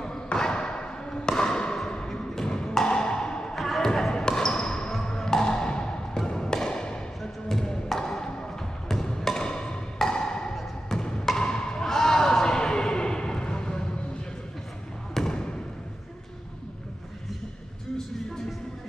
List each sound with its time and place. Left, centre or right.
0.0 s basketball bounce: centre
2.8 s wood block: centre
3.5 s basketball bounce: centre; by 7.0 s left
7.2 s a sound: centre
8.8 s music: centre
10.5 s a sound: centre
11.2 s music: centre
15.1 s basketball bounce: centre